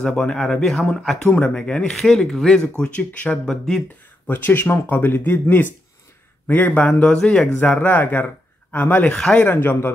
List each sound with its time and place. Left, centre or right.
0.0 s speech: centre
1.3 s speech: left
1.9 s speech: centre
4.3 s speech: left; by 7.4 s centre
7.6 s speech: left